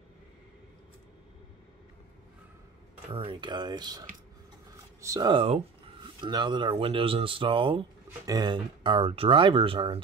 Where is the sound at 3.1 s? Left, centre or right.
Centre.